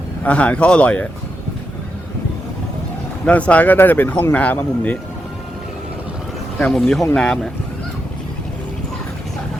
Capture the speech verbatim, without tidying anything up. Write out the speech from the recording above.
อาหารเขาอร่อยอะ ด้านซ้ายก็น่าจะเป็นห้องน้ำอะมุมนี้ เนี่ยมุมนี้ห้องน้ำนะ